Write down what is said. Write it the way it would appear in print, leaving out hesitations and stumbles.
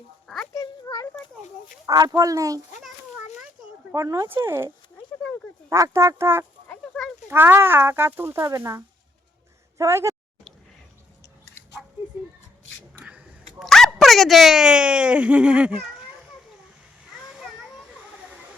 আর ফল নেই। ফল হয়েছে? থাক থাক থাক থাক, আর তুলতে হবে না। সবাইকে পড়ে গেছে।